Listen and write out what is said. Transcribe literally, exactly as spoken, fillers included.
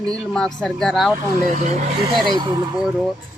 నీళ్లు మాకు సరిగ్గా రావటం లేదు, రిపేర్ అయిపోయింది బోరు.